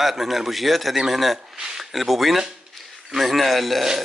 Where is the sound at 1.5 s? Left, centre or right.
Centre.